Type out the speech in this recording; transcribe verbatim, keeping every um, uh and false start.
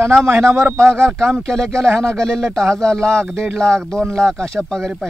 त्यांना महिनाभर पगार काम केले केले ह्यांना गलेले हजार लाख, दीड लाख, दोन लाख अशा पगारी.